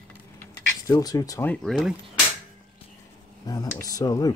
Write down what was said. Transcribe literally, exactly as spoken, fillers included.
Still too tight, really. Man, that was so loose.